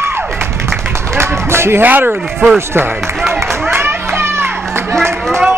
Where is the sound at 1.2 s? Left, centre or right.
Right.